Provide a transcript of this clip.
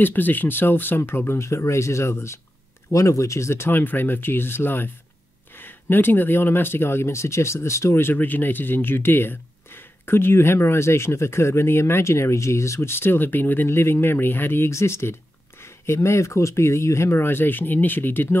This position solves some problems but raises others, one of which is the time frame of Jesus' life. Noting that the onomastic argument suggests that the stories originated in Judea, could euhemerization have occurred when the imaginary Jesus would still have been within living memory had he existed? It may of course be that euhemerization initially did not